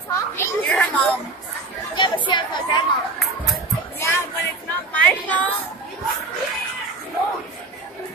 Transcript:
You're her mom. Yeah, but she has a grandma. Yeah, but it's not my fault.